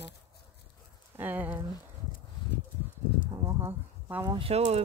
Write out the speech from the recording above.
Vamos, yo voy.